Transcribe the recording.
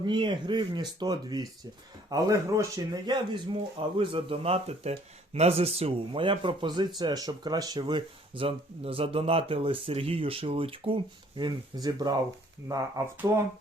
Однієї гривні 100-200. Але гроші не я візьму, а ви задонатите на ЗСУ. Моя пропозиція, щоб краще ви задонатили Сергію Шелудьку. Він зібрав на авто.